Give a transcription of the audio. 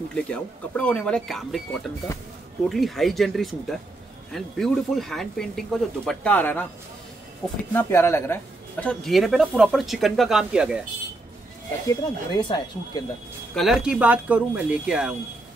Suit लेके आऊँ। कपड़ा होने वाला है कैमरिक कॉटन का, totally high जेंडरी सूट है and beautiful hand painting का जो दुपट्टा आ रहा है ना, वो कितना प्यारा लग रहा है। अच्छा, घेरे पे ना प्रॉपर चिकन का काम किया गया है ताकि एक ना ग्रेस आए सूट के अंदर। कलर की बात करूं, मैं लेके आया हूँ।